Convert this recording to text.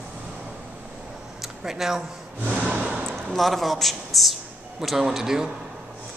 Right now, a lot of options. What do I want to do?